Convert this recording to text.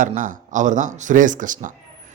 அவர் தான் சுரேஷ் கிருஷ்ணா.